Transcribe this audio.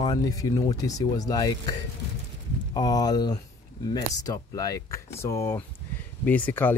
If you notice, it was like all messed up, like, so basically.